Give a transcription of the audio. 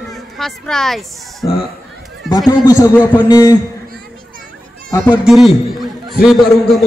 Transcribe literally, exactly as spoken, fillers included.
First prize. Bathou बैसागु आफादनि आफादगिरि श्री बारहुंखा।